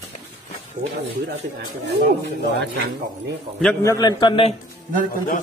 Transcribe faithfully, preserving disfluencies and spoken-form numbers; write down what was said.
Nhấc nhấc lên cân đây.